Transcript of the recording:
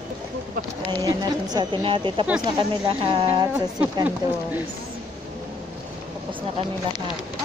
Ayan natin sa atin ate. Tapos na kami lahat sa second dose. Tapos na kami lahat.